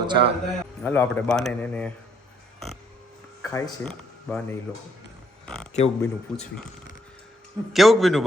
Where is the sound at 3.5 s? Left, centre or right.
Centre.